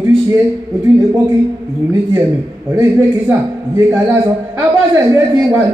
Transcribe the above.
Ojú ṣe ojú ní pókí ìlú ní ti ẹ̀mí ọ̀rẹ́ ilé kìsà ìyíká lásán. Abọ́sẹ̀dé ti wà.